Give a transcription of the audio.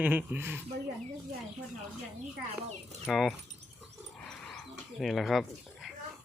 บ่เลี้ยงจักใหญ่พ่อเฒ่าเลี้ยงนี่กล้าเว้า เอา นี่แหละครับ